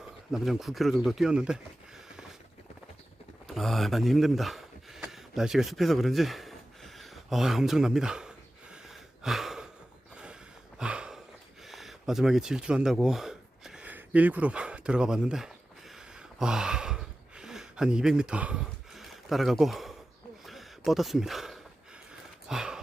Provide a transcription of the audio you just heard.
나머지 한 9km 정도 뛰었는데 많이 힘듭니다. 날씨가 습해서 그런지 엄청납니다. 마지막에 질주한다고 1그룹 들어가 봤는데 한 200m 따라가고 뻗었습니다.